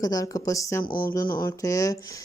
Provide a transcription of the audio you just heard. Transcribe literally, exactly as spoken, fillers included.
Kadar kapasitem olduğunu ortaya.